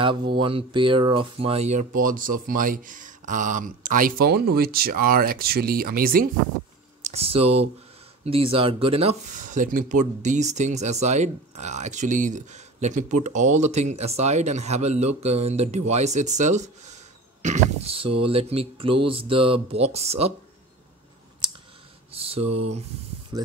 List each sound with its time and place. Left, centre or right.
0.0 s mantra: centre
0.4 s speech: centre
22.1 s a sound: centre